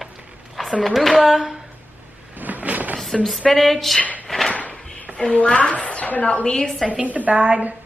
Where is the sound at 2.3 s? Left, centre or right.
Right.